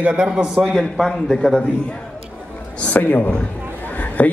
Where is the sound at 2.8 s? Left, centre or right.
Left.